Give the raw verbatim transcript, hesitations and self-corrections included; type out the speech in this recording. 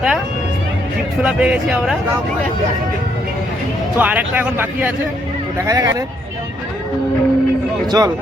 Zip ছোলা পেয়ে গেছি আমরা। তো আর একটা এখন বাকি আছে, তো দেখা যাক। আরে তো চল।